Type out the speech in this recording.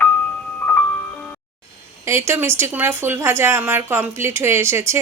এই তো মিষ্টি কুমড়া ফুল ভাজা আমার কমপ্লিট হয়ে এসেছে।